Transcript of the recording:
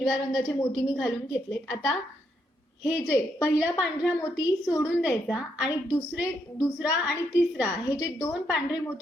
हिरव्या रंगाचे मोती मी घालून घेतलेत. आता हे जे पहिला पांढरा मोती सोडून द्यायचा आणि दुसरा आणि तिसरा हे जे दोन पांढरे मोती.